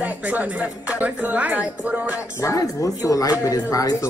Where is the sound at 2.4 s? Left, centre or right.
Left.